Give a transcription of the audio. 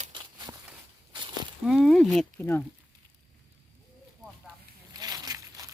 เห็ดพี่น้อง